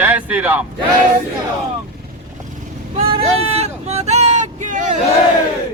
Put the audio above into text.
Jai Shriram. Bharat Mata key.